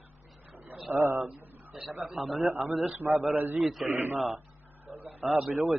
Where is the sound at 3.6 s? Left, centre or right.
Centre.